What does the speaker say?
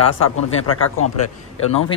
Já sabe, quando vem pra cá, compra. Eu não vim.